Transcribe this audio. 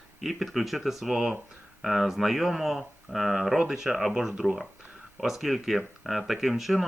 І підключити свого знайомого, родича або ж друга. Оскільки таким чином.